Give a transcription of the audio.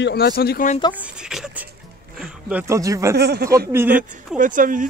On a attendu combien de temps? C'est éclaté. On a attendu 30 minutes. 25 minutes.